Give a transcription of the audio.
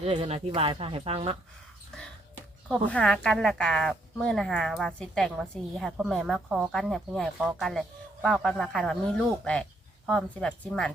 เอื้อยเพิ่นอธิบายพาให้ฟังเนาะ คบหากันแล้วก็มื้อนะหาว่าสิแต่งว่าสิให้พ่อแม่มาขอกันให้ผู้ใหญ่ขอกันแหละเว้ากันว่าคันว่ามีลูกแหละพร้อมสิแบบสิหมั้น